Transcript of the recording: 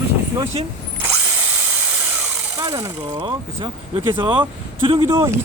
브러시리스가 훨씬 빠르다는 거. 그렇죠? 이렇게 해서 조종기도.